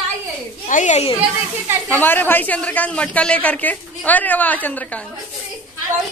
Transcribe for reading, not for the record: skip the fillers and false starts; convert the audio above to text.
आइए आइए, हमारे भाई चंद्रकांत मटका लेकर के। अरे वाह चंद्रकांत।